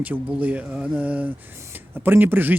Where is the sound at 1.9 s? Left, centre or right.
Right.